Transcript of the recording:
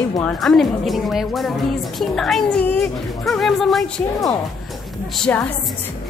One, I'm gonna be giving away one of these P90 programs on my channel. Just